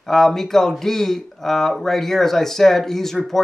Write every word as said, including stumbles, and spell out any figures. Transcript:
Uh, Mikhail D, uh, right here, as I said, he's reporting.